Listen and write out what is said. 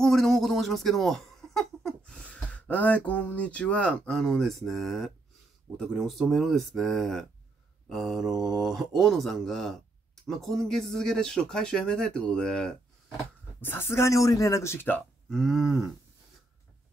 ぶりの大子と申しますけども。はい、こんにちは。あのですね、お宅にお勤めのですね、大野さんが、まあ、今月付でちょっと会社辞めたいってことで、さすがに俺に連絡してきた。